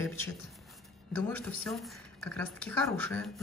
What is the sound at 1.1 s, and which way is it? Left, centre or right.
Speech, centre.